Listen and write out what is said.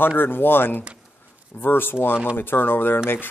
101, verse 1. Let me turn over there and make sure.